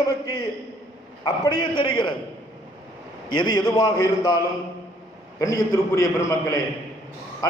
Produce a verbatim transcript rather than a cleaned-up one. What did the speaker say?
நமக்கு அப்படியே தெரிகிறது. எது எதுவாக இருந்தாலும் கண்ணியத்திற்குரிய பெருமக்களே.